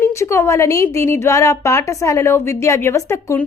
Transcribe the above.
నియమించుకోవాలని, దీని ద్వారా పాఠశాలలో విద్యా వ్యవస్థ.